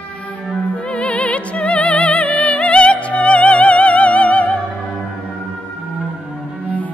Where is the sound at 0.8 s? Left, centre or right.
Centre.